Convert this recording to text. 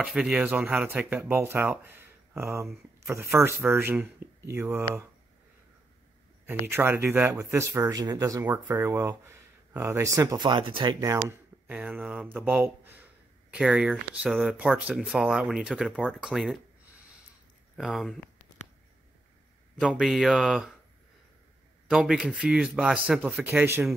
Watch videos on how to take that bolt out. For the first version, you try to do that with this version, it doesn't work very well. They simplified the takedown and the bolt carrier so the parts didn't fall out when you took it apart to clean it. Don't be confused by simplification.